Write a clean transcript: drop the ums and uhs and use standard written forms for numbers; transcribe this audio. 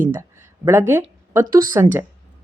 ಬೆಳಗ್ಗೆ ಮತ್ತು ಸಂಜೆ.